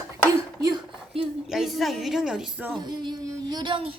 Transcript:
유, 유, 유. 야, 이 세상에 유령이 어딨어? 유령이.